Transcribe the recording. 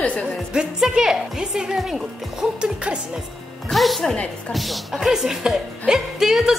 ですよね。ぶっちゃけ平成フラミンゴって本当に彼氏いないですか？彼氏はいないです。彼氏は。あ、彼氏はいない。えっていうと。